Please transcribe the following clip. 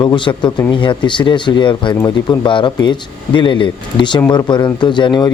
बघू शकता तुम्ही, ह्या तिसऱ्या CDR फाईलमध्ये पण 12 पेज दिलेले आहेत. डिसेंबरपर्यंत जानेवारी.